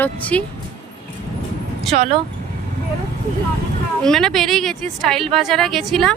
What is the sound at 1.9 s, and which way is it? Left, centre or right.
Speech, right.